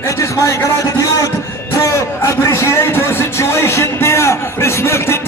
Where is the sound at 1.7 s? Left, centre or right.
Left.